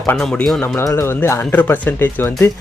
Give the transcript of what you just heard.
பண்ண முடியும். நம்மளால் வந்து 100% வந்து.